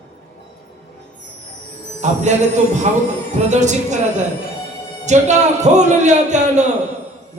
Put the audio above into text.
आपल्याला तो भाव प्रदर्शित करायचा आहे. जटा खोलल्या त्यानं.